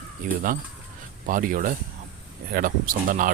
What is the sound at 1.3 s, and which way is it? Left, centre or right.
Speech, right.